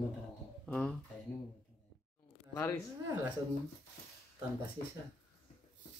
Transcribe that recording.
Oh. Kayaknya Laris. Langsung tanpa sisa.